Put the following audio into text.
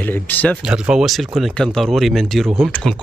لعب بزاف. هاد الفواصل كان ضروري ما نديروهم تكون.